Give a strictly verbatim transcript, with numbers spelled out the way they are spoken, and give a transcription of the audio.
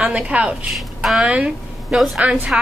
On the couch. On, no, it's on top.